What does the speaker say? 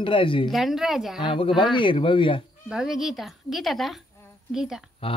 Dhanaraja. Dhanaraja. Bhavya Bhavya Bhavya Geetha Geetha Geetha.